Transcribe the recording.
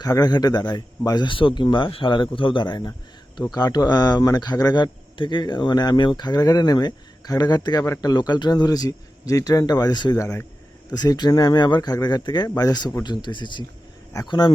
খাগড়াঘাটে দাঁড়ায়, বাজারসো কিংবা সালারে কোথাও দাঁড়ায় না। তো মানে খাগড়াঘাট থেকে, মানে আমি খাগড়াঘাটে নেমে খাগড়াঘাট থেকে আবার একটা লোকাল ট্রেন ধরেছি, যেই ট্রেনটা বাজারসোয় দাঁড়ায়। তো সেই ট্রেনে আমি আবার খাগড়াঘাট থেকে বাজারসো পর্যন্ত এসেছি। এখন আমি।